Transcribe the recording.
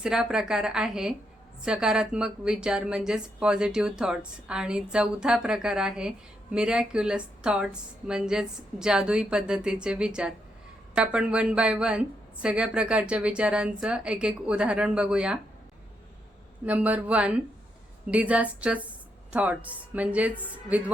तिसरा प्रकार आहे सकारात्मक विचार म्हणजेच पॉझिटिव्ह थॉट्स आणि चौथा प्रकार आहे मिरॅक्युलस थॉट्स म्हणजेच जादुई पद्धतीचे विचार. आपण one by one सगळ्या प्रकारच्या विचारांचं एक एक उदाहरण बघूया. नंबर 1, डिझास्ट्रस थॉट्स म्हणजेच.